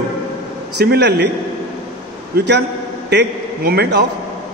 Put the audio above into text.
Similarly, we can take moment of